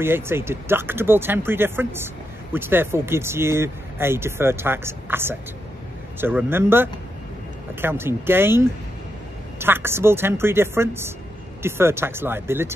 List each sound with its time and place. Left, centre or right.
0.0 s speech: centre